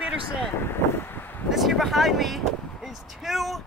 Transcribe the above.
Peterson. This here behind me is two